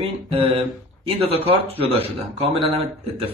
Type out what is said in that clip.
این دو تا کارت جدا شدن، کاملا هم.